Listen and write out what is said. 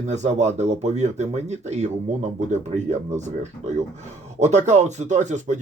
Не завадило, повірте мені, та і румунам буде приємно зрештою. Отака от ситуація.